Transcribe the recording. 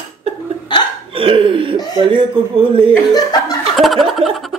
Balik kog uli.